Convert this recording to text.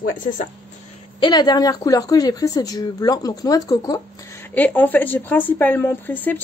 Ouais, c'est ça. Et la dernière couleur que j'ai pris, c'est du blanc, donc noix de coco. Et en fait, j'ai principalement pris ces